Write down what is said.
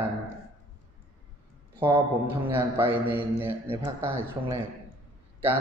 พอผมทำงานไปในภาคใต้ช่วงแรก การ